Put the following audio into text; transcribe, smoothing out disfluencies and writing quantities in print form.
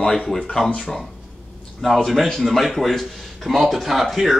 Microwave comes from. Now, as we mentioned, the microwaves come out the top here.